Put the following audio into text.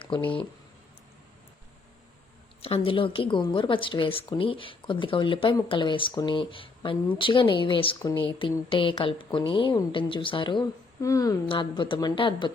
అందులోకి గోంగూర పచ్చడి వేసుకుని, కొద్దిగా ఉల్లిపాయ ముక్కలు వేసుకుని, మంచిగా నెయ్యి వేసుకుని తింటే కలుపుకుని ఉంటుంది చూసారు. అద్భుతం అంటే అద్భుతం.